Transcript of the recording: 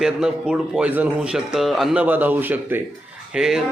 त्यातनं food poison होऊ शकतं, अन्नबाधा होऊ शकते. हे.